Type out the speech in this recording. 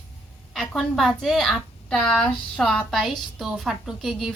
এখন বাজে 8:27। তো ফাট্টুকে গিফট।